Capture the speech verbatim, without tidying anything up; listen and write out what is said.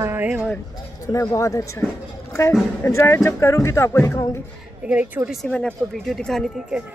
आए और सुना है बहुत अच्छा है। तो खैर एंजॉय जब करूँगी तो आपको दिखाऊँगी, लेकिन एक छोटी सी मैंने आपको वीडियो दिखानी थी कि।